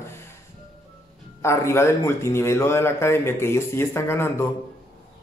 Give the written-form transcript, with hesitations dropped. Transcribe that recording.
arriba del multinivel o de la academia, que ellos sí están ganando.